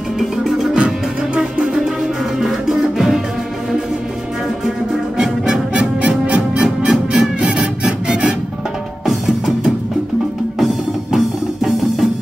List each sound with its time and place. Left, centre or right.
0.2 s music: centre
0.7 s music: centre
1.4 s music: centre
5.1 s music: centre
5.7 s music: right
9.0 s music: centre
11.1 s music: centre